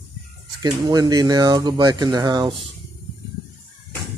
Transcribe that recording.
It's getting windy now. I'll go back in the house.